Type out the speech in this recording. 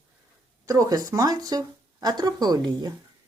Трохи смальцю, а трохи олії.